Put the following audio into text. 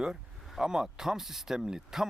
Ama tam sistemli, tam